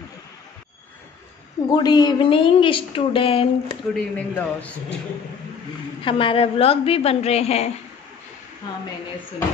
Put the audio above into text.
Good evening student. Good evening दोस्त। हमारा vlog भी बन रहे हैं। हाँ, मैंने सुना।